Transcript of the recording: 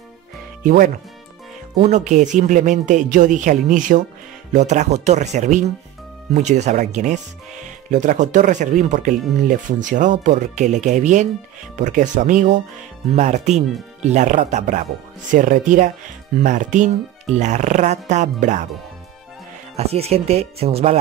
Y bueno, uno que simplemente yo dije al inicio, lo trajo Torres Servín, muchos ya sabrán quién es. Lo trajo Torres Servín porque le funcionó, porque le cae bien, porque es su amigo, Martín la Rata Bravo. Se retira Martín la Rata Bravo. Así es, gente, se nos va la